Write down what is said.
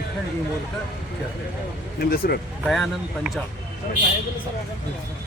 ಹೇಳಿ ಈ ಮೂಲಕ ಕೇಳ್ತೇನೆ. ನಿಮ್ದು ಹೆಸರು? ದಯಾನಂದ್ ಪಂಚ.